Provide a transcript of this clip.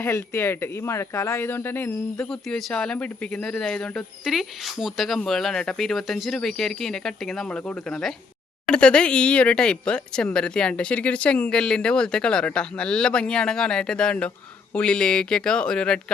Healthy ആയിട്ട് ഈ മഴക്കാലം ആയതുകൊണ്ട് തന്നെ എന്ത് കുത്തി വെച്ചാലും പിടിപ്പിക്കുന്ന ഒരു ഇതായതുകൊണ്ട് ഒത്തിരി മൂത്ത കമ്പുകളാണ് കേട്ടോ. അപ്പോൾ 25 രൂപയ്ക്കായിരിക്കും ഇതിന്റെ കട്ടിങ് നമ്മൾ കൊടുക്കണത്. അടുത്തത് ഈ ഒരു ടൈപ്പ് ചെമ്പരത്തിയാണ് കേട്ടോ. ശരിക്കും ഒരു ചെങ്കല്ലിന്റെ പോലത്തെ കളർ കേട്ടോ. നല്ല ഭംഗിയാണ് കാണാനായിട്ട്. ഇതാണ്ടോ ഉള്ളിലേക്കൊക്കെ ഒരു റെഡ്.